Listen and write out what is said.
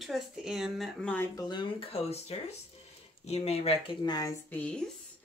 Interest in my Bloom coasters. You may recognize these.